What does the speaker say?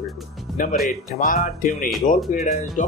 Number 8. Tamara Tunie, role played as Dr.